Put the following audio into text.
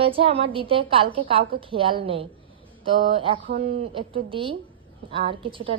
হয়েছে আমার দিতে কালকে কাউকে খেয়াল নেই, তো এখন একটু দিই আর কিছুটা।